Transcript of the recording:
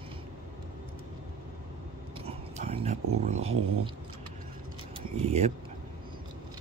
Lined up over the hole. Yep.